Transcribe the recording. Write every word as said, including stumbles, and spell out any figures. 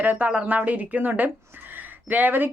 തളർന്ന് അവിടെ ഇരിക്കുന്നുണ്ട്. രേവതി.